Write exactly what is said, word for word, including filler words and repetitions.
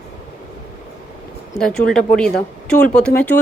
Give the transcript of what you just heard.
দাও, চুলটা পরিয়ে দাও। চুল প্রথমে চুল।